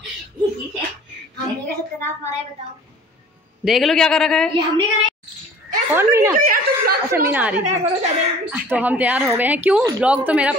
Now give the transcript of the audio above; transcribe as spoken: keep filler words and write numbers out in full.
हमने का सत्यानाश मारा है, बताओ। देख लो क्या कर रखा है। ये हमने करा है। कौन मीना? अच्छा मीना आ रही है। तो हम तैयार हो गए हैं। क्यों ब्लॉग तो मेरा।